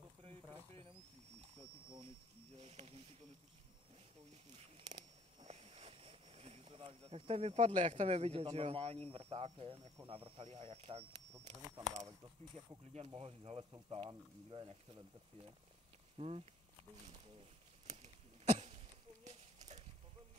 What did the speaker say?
To prej nemusíš říct, to je ty konický, že ta zem ti to nepustí. To oni to uslyší, že to dáš. Jak tam vypadle, jak tam je vidět, že jo? Normálním vrtákem jako navrtali a jak tak to dřevo tam dávali. To spíš jako klidně mohl říct, hele, jsou tam, nikdo je nechce, vemte si je.